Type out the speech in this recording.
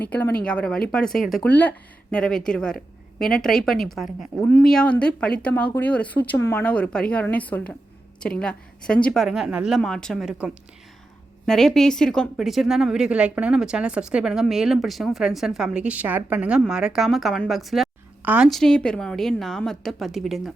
சனிக்கிழமை நீங்கள் அவரை வழிபாடு செய்கிறதுக்குள்ளே நிறைவேற்றிடுவார். வேணால் ட்ரை பண்ணி பாருங்கள். உண்மையாக வந்து பலித்தமாகக்கூடிய ஒரு சூட்சமமான ஒரு பரிகாரம்னே சொல்கிறேன். சரிங்களா? செஞ்சு பாருங்கள், நல்ல மாற்றம் இருக்கும். நிறைய பேசியிருக்கோம். பிடிச்சிருந்தா நம்ம வீடியோக்கு லைக் பண்ணுங்கள், நம்ம சேனலை சப்ஸ்கிரைப் பண்ணுங்கள். மேலும் பிடிச்சவங்க ஃப்ரெண்ட்ஸ் அண்ட் ஃபேமிலிக்கு ஷேர் பண்ணுங்கள். மறக்காமல் கமெண்ட் பாக்ஸில் ஆஞ்சநேய பெருமானுடைய நாமத்தை பதிவிடுங்க.